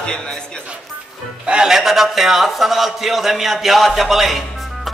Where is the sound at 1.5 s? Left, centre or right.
Centre.